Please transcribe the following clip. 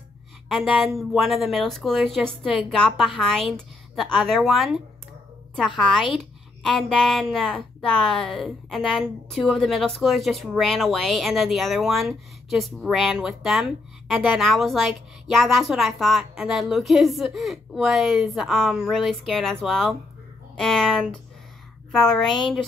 And then one of the middle schoolers just got behind the other one to hide. And then two of the middle schoolers just ran away, and then the other one just ran with them. And then I was like, yeah, that's what I thought. And then Lucas was really scared as well. And Valeraine just